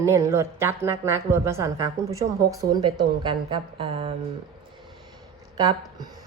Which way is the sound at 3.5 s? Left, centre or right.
Centre.